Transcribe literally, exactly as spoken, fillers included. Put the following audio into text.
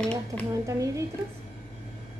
Estos noventa mililitros.